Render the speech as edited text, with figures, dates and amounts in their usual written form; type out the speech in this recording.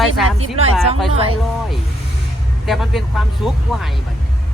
30 บาท ข้อยซอย 100 แต่มันเป็นความสุขผู้ให้บัดนี้